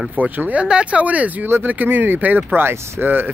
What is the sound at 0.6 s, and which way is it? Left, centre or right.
Speech, right.